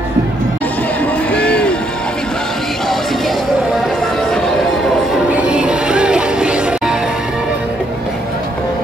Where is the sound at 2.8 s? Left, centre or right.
Centre.